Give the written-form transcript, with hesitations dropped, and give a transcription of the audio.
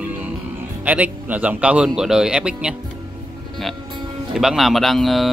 SX là dòng cao hơn của đời FX nhé. Đấy. Thì bác nào mà đang